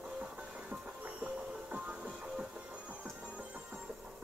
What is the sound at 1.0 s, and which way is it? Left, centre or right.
Music, right.